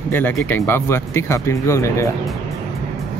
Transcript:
Đây là cái cảnh báo vượt tích hợp trên gương này đây ạ.